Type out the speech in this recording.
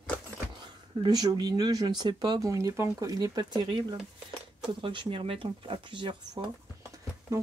Le joli nœud, je ne sais pas. Bon, il n'est pas encore, il n'est pas terrible. Il faudra que je m'y remette à plusieurs fois. Donc